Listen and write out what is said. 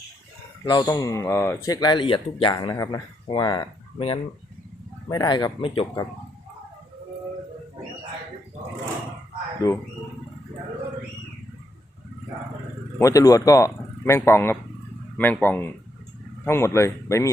เราต้องเช็ครายละเอียดทุกอย่างนะครับนะ เพราะว่าไม่งั้น ไม่ได้ครับไม่จบครับ ดู หัวจรวดก็แมงป่องครับ แมงป่อง ทั้งหมดเลยใบมีด